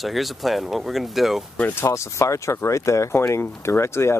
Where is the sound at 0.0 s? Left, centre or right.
Centre.